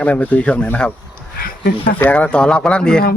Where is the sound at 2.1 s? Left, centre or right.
Centre.